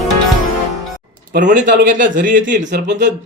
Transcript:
परभणी तालुक्यातल्या झरी येथील सरपंच.